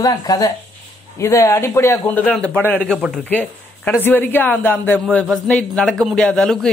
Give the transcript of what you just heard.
தான் கதை. இதை அடிப்படையாக கொண்டு தான் அந்த படம் எடுக்கப்பட்டிருக்கு. கடைசி வரைக்கும் அந்த அந்த ஃபர்ஸ்ட் நைட் நடக்க முடியாத அளவுக்கு.